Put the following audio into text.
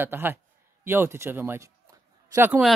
Gata, hai. Ia uite ce avem aici. Și acum.